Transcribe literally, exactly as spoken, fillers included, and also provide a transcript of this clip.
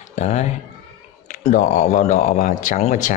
Đấy, đỏ vào đỏ và trắng vào trắng.